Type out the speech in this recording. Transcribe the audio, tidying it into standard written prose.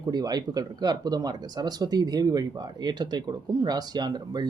கூடிய வாய்ப்புகள் இருக்குது. அற்புதமாக இருக்குது. சரஸ்வதி தேவி வழிபாடு ஏற்றத்தை கொடுக்கும். ராசியா நிறம் வெள்ளை.